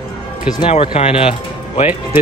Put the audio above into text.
Because now we're kind of, wait,